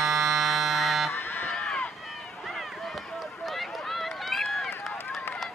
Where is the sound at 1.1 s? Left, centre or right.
Left.